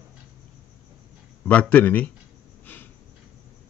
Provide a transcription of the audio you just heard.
Button ini.